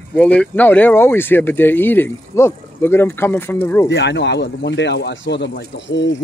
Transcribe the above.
Well, they're always here, but they're eating. Look at them coming from the roof. Yeah, I know. One day I saw them like the whole